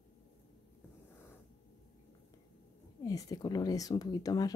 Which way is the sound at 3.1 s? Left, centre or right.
Centre.